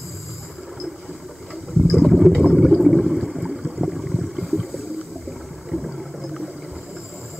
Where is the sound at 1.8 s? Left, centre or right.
Centre.